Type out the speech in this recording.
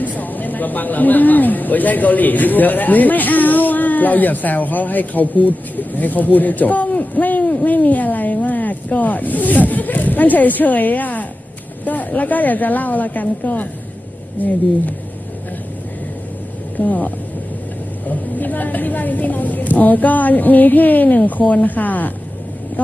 ไม่ได้ เวอร์ชันเกาหลีที่พูด เดี๋ยวนี่ ไม่เอาอ่ะ เราอย่าแซวเขาให้เขาพูดให้เขาพูดให้จบ ก็ไม่มีอะไรมากก็มันเฉยๆอ่ะก็แล้วก็เดี๋ยวจะเล่าละกันก็ไงดี ก็ ที่บ้านมีพี่น้องกี่ อ๋อก็มีพี่หนึ่งคนค่ะ